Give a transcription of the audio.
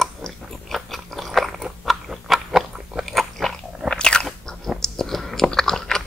(no speech)